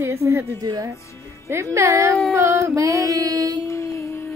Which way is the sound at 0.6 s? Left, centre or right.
Right.